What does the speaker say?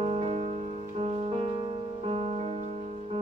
(no speech)